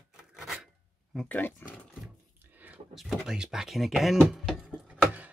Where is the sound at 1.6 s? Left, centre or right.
Left.